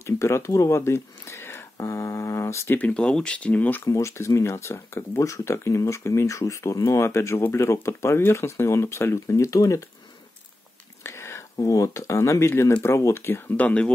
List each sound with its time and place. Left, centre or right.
0.0 s speech: left
2.8 s speech: centre
3.8 s speech: left
11.1 s whispering: left
11.5 s speech: left
13.6 s speech: centre